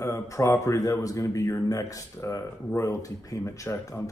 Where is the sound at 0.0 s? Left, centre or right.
Left.